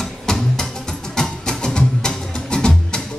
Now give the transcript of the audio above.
(no speech)